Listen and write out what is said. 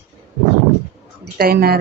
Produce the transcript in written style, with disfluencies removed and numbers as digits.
Hindi tayo na.